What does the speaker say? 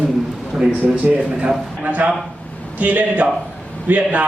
พลเอกสุรเชษฐ์นะครับ ที่เล่นกับเวียดนาม